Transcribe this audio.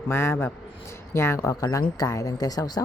มาแบบ ย่างออกกำลังกายตั้งแต่เช้า